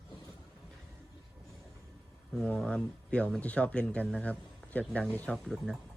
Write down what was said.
หัวเปี่ยวมันจะชอบเล่นกันนะครับ เชือกดังจะชอบหลุดนะ